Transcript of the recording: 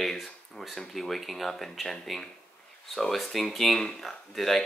We're simply waking up and chanting. So I was thinking, did I